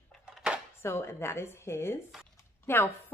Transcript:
So that is his. Now,